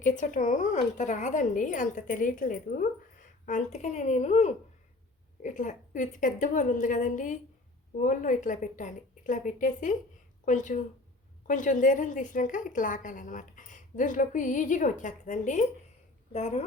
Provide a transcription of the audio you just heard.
బిగించటం అంత రాదండి, అంత తెలియట్లేదు. అందుకనే నేను ఇట్లా ఇది పెద్ద బోల్ ఉంది కదండి, బోల్లో ఇట్లా పెట్టాలి. ఇట్లా పెట్టేసి కొంచెం కొంచెం దూరం తీసినాక ఇట్లా లాగాలన్నమాట. దీంట్లోకి ఈజీగా వచ్చేస్తుందండి దారం.